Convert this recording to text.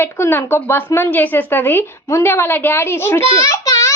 పెట్టుకుందనుకో భస్మం చేసేస్తుంది. ముందే వాళ్ళ డాడీ సృష్టి.